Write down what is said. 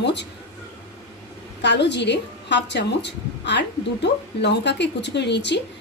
কালো জিরে হাফ চামচ আর দুটো লঙ্কাকে কুচি করে নিয়েছি।